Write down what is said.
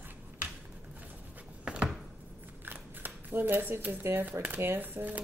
What message is there for Cancer?